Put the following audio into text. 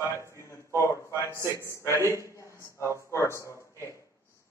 5, unit 4, 5, 6. Ready? Yes. Of course. Okay.